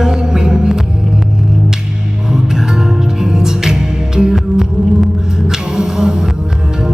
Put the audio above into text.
ไม่มี โอกาสให้เธอได้รู้ ข้อความเหล่านั้น